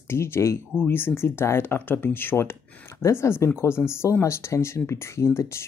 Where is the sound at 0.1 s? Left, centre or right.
Left.